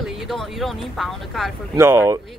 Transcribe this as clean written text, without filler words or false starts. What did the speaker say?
You don't impound a car for being No. parked illegally.